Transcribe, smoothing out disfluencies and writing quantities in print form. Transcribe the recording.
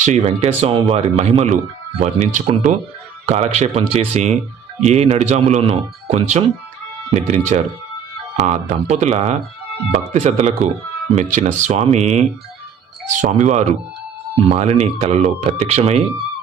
శ్రీ వెంకటేశ్వర స్వామి వారి మహిమలు వర్ణించుకుంటూ కాలక్షేపం చేసి ఏ నడిజాములోనో కొంచెం నిద్రించారు. ఆ దంపతుల భక్తి శ్రద్ధలకు మెచ్చిన స్వామివారు మాలిని కలలో ప్రత్యక్షమై.